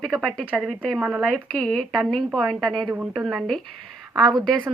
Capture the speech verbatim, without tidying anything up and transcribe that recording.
ఓపిక పట్టి చదివితే మన లైఫ్కి టర్నింగ్ పాయింట్ అనేది ఉంటుందండి. ఆ ఉద్దేశం.